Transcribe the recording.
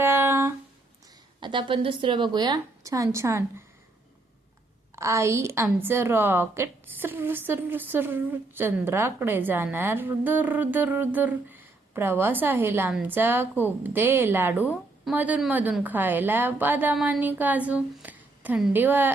आता आपण दुसरं बघूया. छान छान. आई आमचं रॉकेट सुर सुर सुर चंद्राकडे जाणार दूर दूर दूर. प्रवास आहे लांबचा खूप, दे लाडू मधून मधून खायला बदाम आणि काजू. थंडी.